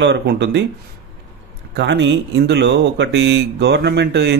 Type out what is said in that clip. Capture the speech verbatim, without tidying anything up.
వరకు ఉంటుంది. కానీ ఇందులో ఒకటి గవర్నమెంట్.